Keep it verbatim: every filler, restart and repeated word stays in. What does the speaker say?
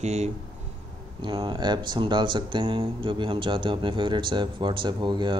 कि ऐप्स हम डाल सकते हैं जो भी हम चाहते हैं, अपने फेवरेट्स ऐप, व्हाट्सएप हो गया।